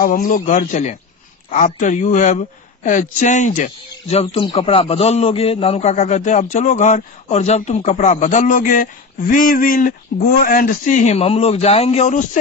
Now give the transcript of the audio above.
अब हम लोग घर चले। After you have changed, जब तुम कपड़ा बदल लोगे, नानू काका कहते हैं अब चलो घर, और जब तुम कपड़ा बदल लोगे, we will go and see him, हम लोग जाएंगे और उससे।